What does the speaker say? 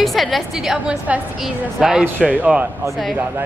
You said let's do the other ones first to ease us up. That is true. All right, I'll give you that. That